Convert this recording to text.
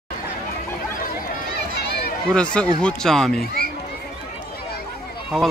Burası Uhud Camii.